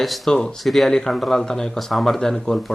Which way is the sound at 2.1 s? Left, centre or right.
Centre.